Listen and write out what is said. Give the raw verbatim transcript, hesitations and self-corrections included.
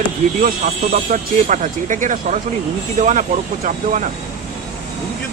Video স্বাস্থ্য দপ্তর চেয়ে পাঠাচ্ছে, এটা কি একটা সরাসরি হুমকি দেওয়া না পরোক্ষ চাপ দেওয়া না? হুমকি।